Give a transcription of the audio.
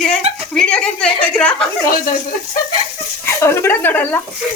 Video games ಹೇಳ್ತಾ ಇದ್ದೀರಾ? ಹೌದೌದು. ಅಲ್ಲಿ ಬಿಡೋದು ನೋಡಲ್ಲ.